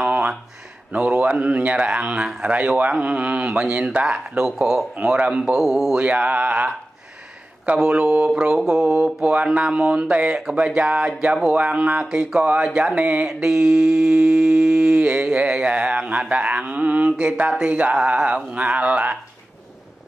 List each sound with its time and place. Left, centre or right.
0.1 s a sound: centre
0.9 s speech: right
4.6 s mantra: centre
5.0 s speech: centre
5.4 s a man's voice: centre
6.0 s speech: right
7.6 s mantra: centre
8.8 s speech: centre
13.3 s mantra: centre
15.0 s speech: centre